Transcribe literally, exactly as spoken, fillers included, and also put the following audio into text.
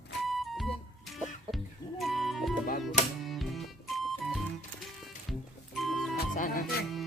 Bago na. Ah, sana.